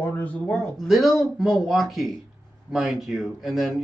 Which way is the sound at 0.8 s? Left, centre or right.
Centre.